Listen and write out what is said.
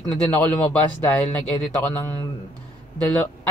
Na din ako lumabas dahil nag-edit ako ng.